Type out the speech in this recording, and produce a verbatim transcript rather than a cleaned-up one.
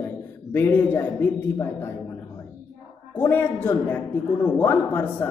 বেড়ে যায়, বৃদ্ধি পায়, তাই মনে হয়। কোন একজন ব্যক্তি, কোনো ওয়ান পার্সন।